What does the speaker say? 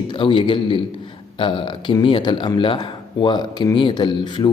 أو يقلل كمية الأملاح وكمية ال fluid.